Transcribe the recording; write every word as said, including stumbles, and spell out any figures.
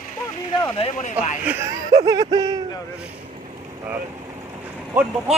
บ่มีแล้วไหนบ่ได้ไป ครับ คนบ่พอ